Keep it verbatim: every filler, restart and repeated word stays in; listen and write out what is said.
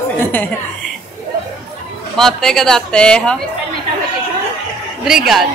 Manteiga da terra. Obrigada.